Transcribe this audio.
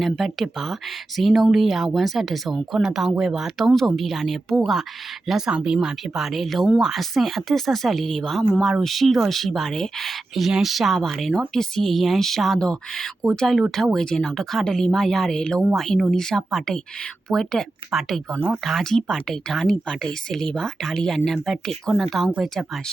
နံပါတ်1ပါ။ဈေးနှုန်းလေးက1 set တစ်စုံ9000ခွဲပါ။3စုံပြည့်တာနဲ့ပို့ခလက်ဆောင်ပေးမှာဖြစ်ပါတယ်လုံးဝအစင်အသစ်ဆက်ဆက်လေးတွေပါ။မမတို့ရှိတော့ရှိပါတယ်အရမ်းရှားပါတယ်နော်ပစ္စည်းအရမ်းရှားတော့ကိုကြိုက်လို့ထပ်ဝယ်ချင်တော့တခါတလေမှရတယ်လုံးဝအင်ဒိုနီးရှားပါတိတ်ပွဲတက်ပါတိတ်ပေါ့နော်ဓာကြီးပါတိတ်ဓာနီပါတိတ်စစ်လေးပါ။ဒါလေးကနံပါတ်1 9000ခွဲကျပ်ပါ။